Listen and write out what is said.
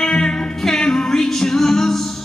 Can reach us.